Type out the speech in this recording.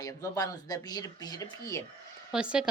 Sobanın üstünde pişirip pişirip yiyeyim. Hoşça kal.